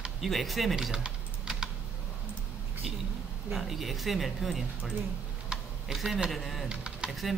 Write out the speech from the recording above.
이거 XML이잖아. 네. 아, 이게 XML 표현이야 원래. 네. XML에는 XML.